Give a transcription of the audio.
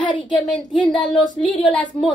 Y que me entiendan los lirios, las montañas.